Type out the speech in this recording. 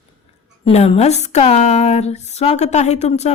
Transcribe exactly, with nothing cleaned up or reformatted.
नमस्कार, स्वागत आहे तुमचं.